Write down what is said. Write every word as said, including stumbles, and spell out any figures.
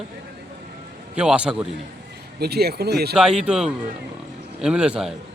কেউ আশা করিনি। বলছি এখনো এসে দায়ী তো এমএলএ সাহেব।